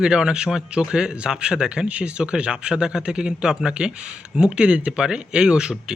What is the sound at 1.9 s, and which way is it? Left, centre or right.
Speech, right.